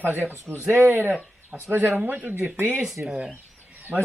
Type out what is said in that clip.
Fazer a cuscuzeira, as coisas eram muito difíceis. É. Mas